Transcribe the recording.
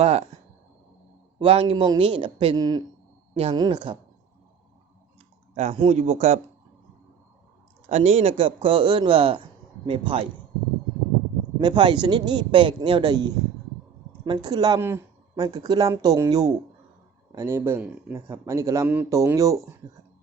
ว่าวางอยู่หม่องนี้นะเป็นหยังนะครับ ฮู้อยู่บ่ครับ อันนี้นะครับเขาเอิ้นว่าไม้ไผ่ ไม้ไผ่ชนิดนี้แปลกแนวใด มันคือลำ มันก็คือลำตรงอยู่ อันนี้เบิ่งนะครับ อันนี้ก็ลำตรงอยู่นะครับ